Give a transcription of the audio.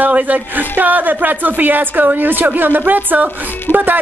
He's like, oh, the pretzel fiasco, and he was choking on the pretzel. But I